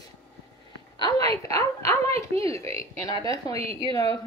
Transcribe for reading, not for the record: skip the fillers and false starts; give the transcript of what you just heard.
I like music, and I definitely, you know,